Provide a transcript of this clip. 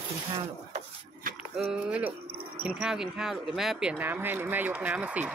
กินข้าวลูก เออลูกกินข้าวกินข้าวลูกเดี๋ยวแม่เปลี่ยนน้ำให้นี่แม่ยกน้ำมาสี่